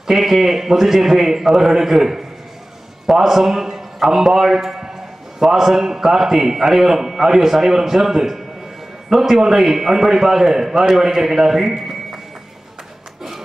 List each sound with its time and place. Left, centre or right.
0.0 s a man's voice: centre
3.3 s a man's voice: centre